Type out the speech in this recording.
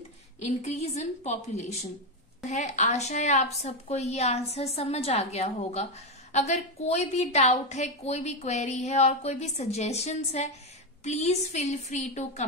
Increase in population है। आशा है आप सबको ये आंसर समझ आ गया होगा। अगर कोई भी डाउट है, कोई भी क्वेरी है और कोई भी सजेशंस है, please feel free to.